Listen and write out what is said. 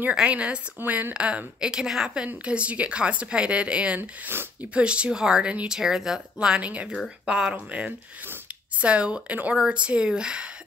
Your anus, when it can happen because you get constipated and you push too hard and you tear the lining of your bottom. And so in order to